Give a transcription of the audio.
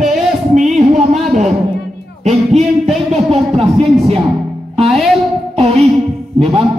Es mi Hijo amado, en quien tengo complacencia. A él oíd. Levanta.